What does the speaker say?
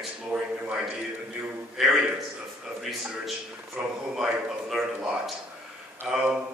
Exploring new ideas, new areas of research from whom I have learned a lot.